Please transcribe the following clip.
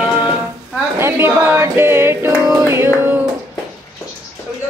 Happy birthday to you.